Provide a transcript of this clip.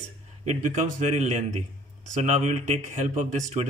It becomes very lengthy. So now we will take help of this Twitter.